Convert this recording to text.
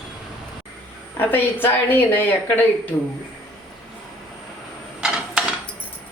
आता ही चाळणी ना या कढईत ठेवू.